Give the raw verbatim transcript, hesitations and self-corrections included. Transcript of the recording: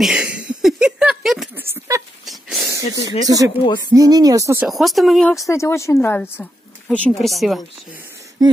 Это ты знаешь. Это, слушай, не-не-не, слушай, хоста мне, кстати, очень нравится. Очень да, красиво.